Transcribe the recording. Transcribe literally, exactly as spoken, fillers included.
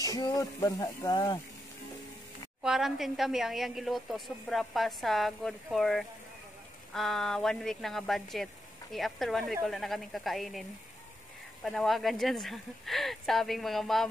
Shoot, banha ka. Quarantine kami, ang iyang giluto sobra pa sa good for uh, one week na nga budget. Eh, after one week wala na kaming kakainin. Panawagan dyan sa, sa aming mga mama.